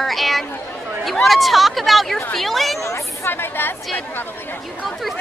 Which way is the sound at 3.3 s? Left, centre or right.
Left.